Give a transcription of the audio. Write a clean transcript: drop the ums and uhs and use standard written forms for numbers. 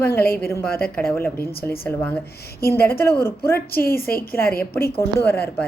தெய்வங்களை விரும்பாத கடவுள் அப்படின்னு சொல்லுவாங்க. இந்த இடத்துல ஒரு புரட்சியை சேக்கிழார் எப்படி கொண்டு வர்றார்.